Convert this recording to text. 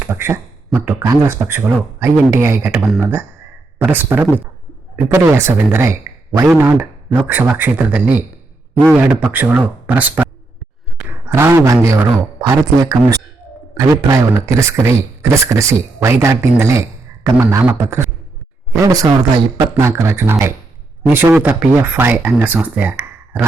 ಪಕ್ಷ ಮತ್ತು ಕಾಂಗ್ರೆಸ್ ಪಕ್ಷಗಳು INDI ಗಠಬಂಧನದ ಪರಸ್ಪರ ವಿಪರ್ಯಾಸವೆಂದರೆ, ವಯನಾಡ್ ಲೋಕಸಭಾ ಕ್ಷೇತ್ರದಲ್ಲಿ ಈ ಎರಡು ಪಕ್ಷಗಳು ಪರಸ್ಪರ. ರಾಹುಲ್ ಗಾಂಧಿಯವರು ಭಾರತೀಯ ಕಮ್ಯುನಿಸ್ಟ್ ಅಭಿಪ್ರಾಯವನ್ನು ತಿರಸ್ಕರಿಸಿ ವಯನಾಡ್ನಿಂದಲೇ ತಮ್ಮ ನಾಮಪತ್ರ. 2024ರ ಚುನಾವಣೆ ನಿಷೇಧಿತ PFI ಅಂಗಸಂಸ್ಥೆಯ.